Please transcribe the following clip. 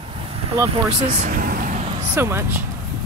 I love horses so much.